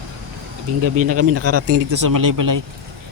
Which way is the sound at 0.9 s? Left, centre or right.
Right.